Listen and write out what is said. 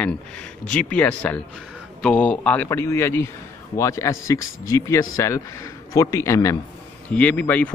GPS cell. तो आगे पड़ी हुई है जी watch S6 GPS cell 40 mm, ये भी भाई।